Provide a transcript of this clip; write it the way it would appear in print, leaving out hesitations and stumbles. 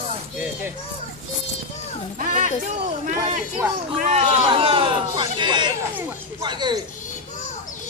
Okey. Maju, maju, maju. Kuat sikit. Kuat sikit.